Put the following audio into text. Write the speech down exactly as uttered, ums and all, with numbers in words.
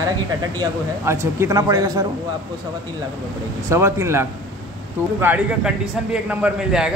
की टाटा टियागो है। अच्छा, कितना पड़ेगा सर वो? वो आपको सवा तीन लाख रुपए पड़ेगी। सवा तीन लाख। तो गाड़ी का कंडीशन भी एक नंबर मिल जाएगा।